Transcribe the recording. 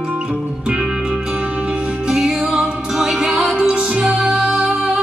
І от моя душа.